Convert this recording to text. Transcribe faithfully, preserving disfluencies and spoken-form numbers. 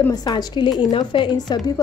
Massage के लिए enough है। इन सभी को।